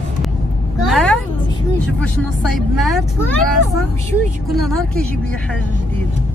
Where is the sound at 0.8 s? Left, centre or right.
Centre.